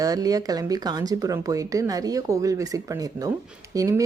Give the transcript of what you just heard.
ஏர்லியாக கிளம்பி காஞ்சிபுரம் போயிட்டு நிறைய கோவில் விசிட் பண்ணியிருந்தோம். இனிமேல்.